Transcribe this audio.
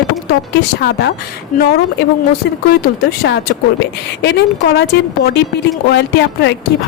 এবং ত্বককে সাদা, নরম এবং মসৃণ করে তুলতেও সাহায্য করবে। NN collagen body peeling অয়েলটি আপনারা কীভাবে